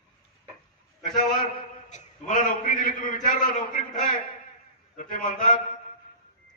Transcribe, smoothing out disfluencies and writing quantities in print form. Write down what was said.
कशावर? तुम्हाला नोकरी दिली, तुम्ही विचारलं नोकरी कुठे आहे, तर ते म्हणतात.